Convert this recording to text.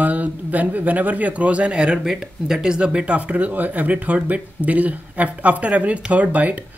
Whenever we across an error bit, that is the bit after every third bit, there is after every third byte.